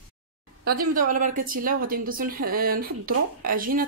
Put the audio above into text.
غادي نبداو على بركة الله وغادي ندوزو نحضروا عجينه.